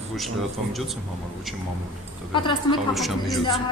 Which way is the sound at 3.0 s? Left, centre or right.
Centre.